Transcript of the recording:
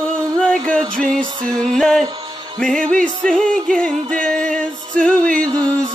Like our dreams tonight. May we sing and dance till we lose.